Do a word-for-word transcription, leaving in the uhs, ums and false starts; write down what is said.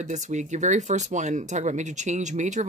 This week, your very first one, talk about major change, major.